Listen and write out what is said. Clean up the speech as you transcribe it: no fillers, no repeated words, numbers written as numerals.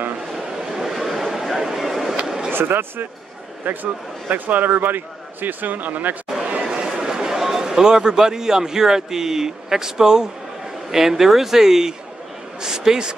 So that's it. Thanks a lot, everybody. See you soon on the next. Hello, everybody. I'm here at the expo, and there is a space.